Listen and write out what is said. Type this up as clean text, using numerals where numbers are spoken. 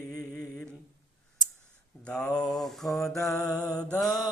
দাও খোদা।